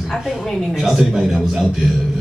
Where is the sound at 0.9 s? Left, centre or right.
Centre.